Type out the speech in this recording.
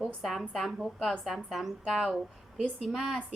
6336 9339 หรือสิมา